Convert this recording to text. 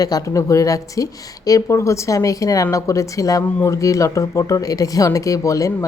কার্টুনে ভরে রাখছি। এরপর হচ্ছে আমি এখানে রান্না করেছিলাম মুরগির লটর পটর, এটাকে অনেকেই বলেন।